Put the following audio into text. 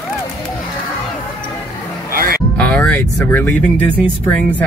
All right, so we're leaving Disney Springs.